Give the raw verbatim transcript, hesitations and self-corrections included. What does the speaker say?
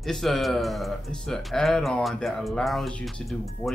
It's a it's an add-on that allows you to do voice.